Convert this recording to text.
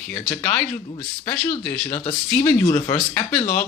Here to guide you through the special edition of the Steven Universe Epilogue.